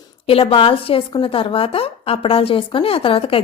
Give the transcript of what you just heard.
ఇలా బాల్స్ చేసుకున్న తర్వాత అప్పడాలు చేసుకొని ఆ తర్వాత.